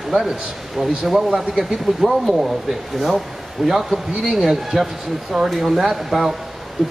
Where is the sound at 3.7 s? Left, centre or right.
Centre.